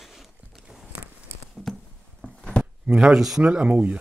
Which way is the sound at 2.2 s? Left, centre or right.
Left.